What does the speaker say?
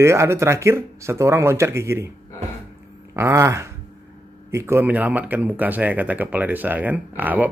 Ada terakhir satu orang loncat ke kiri. Ah, Iko menyelamatkan muka saya, kata kepala desa kan. Ah,